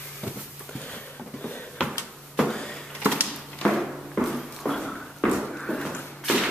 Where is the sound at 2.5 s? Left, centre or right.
Centre.